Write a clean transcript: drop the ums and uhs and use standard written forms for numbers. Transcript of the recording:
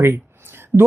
गई।